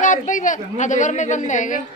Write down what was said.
रात भाई अधवर में बंद है।